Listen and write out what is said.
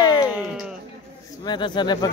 Smeta sa ne.